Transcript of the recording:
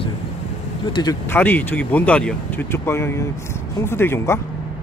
근데 저 다리 저기 뭔 다리야? 저쪽 방향이 성수대교인가?